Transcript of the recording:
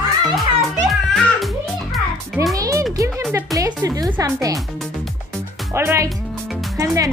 I have 15 here. Zaneen, give him the place to do something. All right. And then.